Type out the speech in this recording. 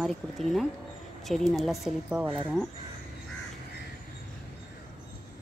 மாதிரி கொடுத்தீங்கன்னா செடி நல்லா செழிப்பாக வளரும்.